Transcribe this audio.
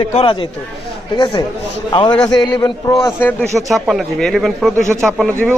করা যেত, ঠিক আছে? আমাদের কাছে 11 প্রো আছে 256 GB, 11 pro 256 GB.